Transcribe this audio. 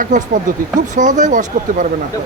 Wash পদ্ধতি খুব সহজেই ওয়াশ করতে পারবেন আপনারা।